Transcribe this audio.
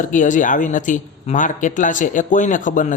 કી હજી આવી નથી, માર્ક કેટલા છે એ કોઈને ખબર નથી.